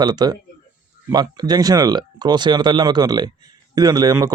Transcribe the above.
സ്ഥലത്ത് ജംഗ്ഷനുകളിൽ ക്രോസ് ചെയ്യുന്നിടത്തെല്ലാം വെക്കുന്നുണ്ടല്ലേ. ഇത് കണ്ടില്ലേ, നമ്മൾ.